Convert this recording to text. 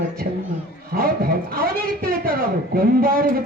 ಚಂದ. ಹೌದ್ ಹೌದ್, ಅವನಿಗೆ ತಿಳಿತದ ಅದು. ಕುಂಬಾರಿಗೆ.